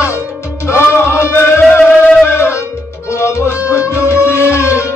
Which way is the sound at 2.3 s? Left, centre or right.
Left.